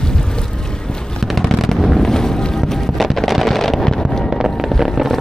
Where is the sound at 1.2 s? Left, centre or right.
Centre.